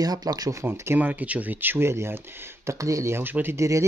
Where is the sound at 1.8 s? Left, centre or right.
Right.